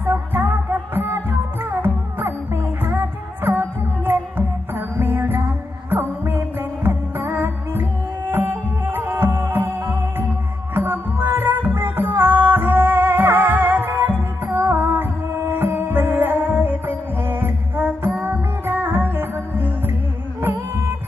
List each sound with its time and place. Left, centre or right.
0.0 s music: right